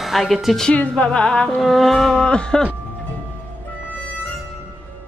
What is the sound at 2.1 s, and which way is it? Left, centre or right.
Speech, centre.